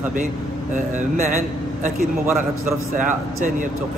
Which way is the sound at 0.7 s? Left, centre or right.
Right.